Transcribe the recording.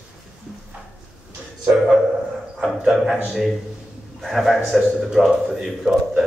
So I don't actually have access to the graph that you've got there.